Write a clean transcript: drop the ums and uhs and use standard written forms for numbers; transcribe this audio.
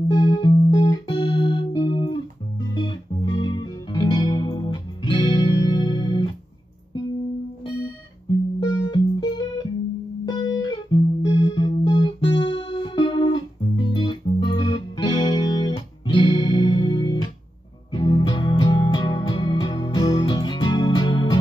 (no speech)